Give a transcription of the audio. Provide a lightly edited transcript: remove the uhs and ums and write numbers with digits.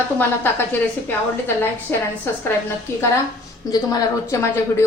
तुम्हाला ताकाची रेसिपी आवडली तर लाईक, शेअर आणि सबस्क्राईब नक्की करा, म्हणजे तुम्हाला रोजचे माझे व्हिडिओ.